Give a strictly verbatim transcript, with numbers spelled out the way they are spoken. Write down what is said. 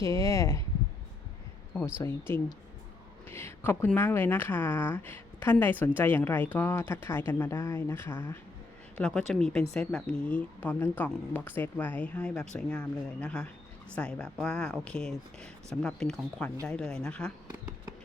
โอ้สวยจริงๆ ขอบคุณมากเลยนะคะ ท่านใดสนใจอย่างไรก็ทักทายกันมาได้นะคะ เราก็จะมีเป็นเซตแบบนี้พร้อมทั้งกล่อง box set ไว้ให้แบบสวยงามเลยนะคะ ใส่แบบว่าโอเคสำหรับเป็นของขวัญได้เลยนะคะ